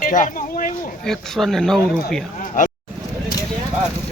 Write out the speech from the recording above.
109 રૂપિયા.